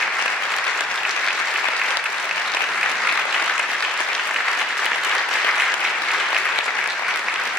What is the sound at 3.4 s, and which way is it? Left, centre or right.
Applause, centre.